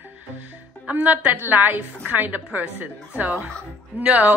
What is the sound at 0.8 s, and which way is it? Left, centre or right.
A woman's voice, right.